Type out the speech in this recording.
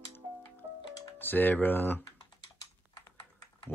0,